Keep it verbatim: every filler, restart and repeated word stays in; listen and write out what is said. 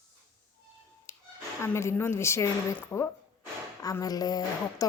ಆಮೇಲೆ ಇನ್ನೊಂದು ವಿಷಯ ಹೇಳಬೇಕು. ಆಮೇಲೆ ಹೋಗ್ತಾ.